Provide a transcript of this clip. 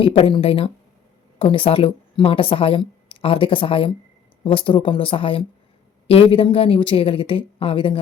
ఇప్పటి నుండైనా కొన్నిసార్లు మాట సహాయం, ఆర్థిక సహాయం, వస్తు రూపంలో సహాయం, ఏ విధంగా నీవు చేయగలిగితే ఆ విధంగా.